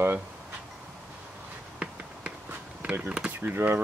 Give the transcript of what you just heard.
Take your screwdriver.